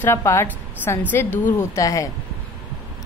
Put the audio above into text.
Part सन से दूर होता है।